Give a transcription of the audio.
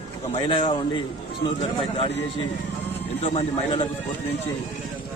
ఒక మహిళగా ఉండి విష్ణువర్ధన్పై దాడి చేసి ఎంతో మంది మహిళలకు స్ఫూర్తినించి.